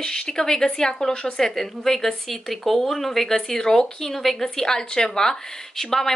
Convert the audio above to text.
Și știi că vei găsi acolo șosete, nu vei găsi tricouri, nu vei găsi rochii, nu vei găsi altceva și ba mai